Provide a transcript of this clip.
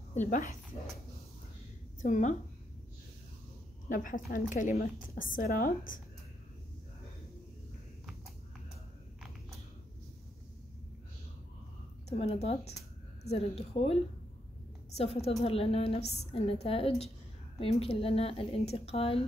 البحث، ثم نبحث عن كلمة الصراط، ثم نضغط زر الدخول. سوف تظهر لنا نفس النتائج، ويمكن لنا الانتقال.